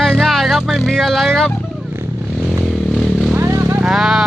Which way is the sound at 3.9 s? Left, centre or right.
Centre.